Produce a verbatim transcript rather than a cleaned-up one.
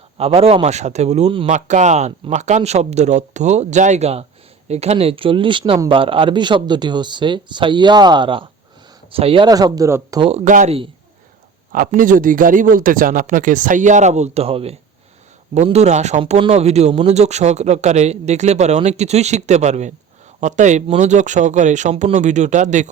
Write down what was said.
আবারও আমার সাথে বলুন, মাকান। মাকান শব্দের অর্থ জায়গা। এখানে চল্লিশ নাম্বার আরবি শব্দটি হচ্ছে সাইয়ারা। সাইয়ারা শব্দের অর্থ গাড়ি। আপনি যদি গাড়ি বলতে চান, আপনাকে সাইয়ারা বলতে হবে। বন্ধুরা, সম্পূর্ণ ভিডিও মনোযোগ সহকারে দেখলে পরে অনেক কিছুই শিখতে পারবেন। অতএব মনোযোগ সহকারে সম্পূর্ণ ভিডিওটা দেখুন।